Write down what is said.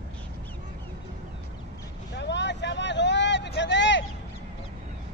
शाबाश शाबाश, ओए पीछे दे।